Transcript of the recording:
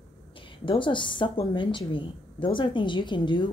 Those are supplementary. Those are things you can do.